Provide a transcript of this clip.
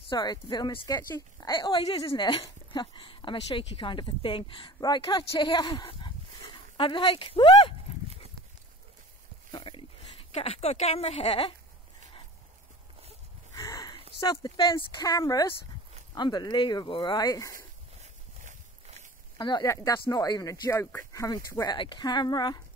Sorry if the film is sketchy. It always is, isn't it? I'm a shaky kind of a thing. Right, cut here. I'm like, woo! Not really. I've got a camera here. Self-defense cameras. Unbelievable, right? That's not even a joke, having to wear a camera.